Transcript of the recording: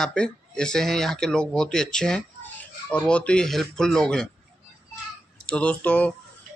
पे ऐसे हैं, यहाँ के लोग बहुत ही अच्छे हैं और बहुत ही हेल्पफुल लोग हैं। तो दोस्तों।